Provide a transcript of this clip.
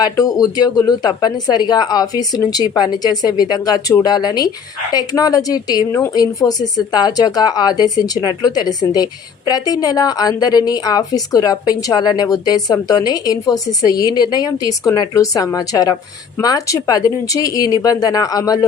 పాటు ఉద్యోగులు తప్పనిసరిగా ఆఫీసు నుంచి పనిచేసే విధంగా చూడాలని టెక్నాలజీ టీంను ఇన్ఫోసిస్ తాజాగా ఆదేశించినట్లు తెలిసింది. ప్రతి నెల అందరినీ ఆఫీస్కు రప్పించాలనే ఉద్దేశంతోనే ఇన్ఫోసిస్ ఈ నిర్ణయం తీసుకున్నట్లు సమాచారం. మార్చి 10 నుంచి ఈ నిబంధన అమల్లో.